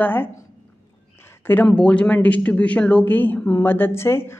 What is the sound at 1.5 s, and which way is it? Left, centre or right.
A woman's voice, left.